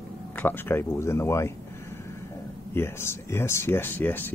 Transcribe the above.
Clutch cable was in the way. Yes, yes, yes, yes,